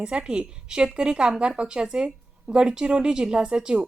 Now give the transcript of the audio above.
साठी शेतकरी कामगार पक्षाचे गडचिरोली जिल्हा सचिव.